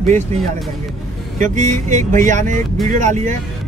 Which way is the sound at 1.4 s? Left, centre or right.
Right.